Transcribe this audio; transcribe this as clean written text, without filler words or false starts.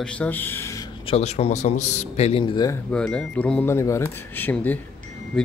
Arkadaşlar, çalışma masamız Pelini'de böyle. Durum bundan ibaret. Şimdi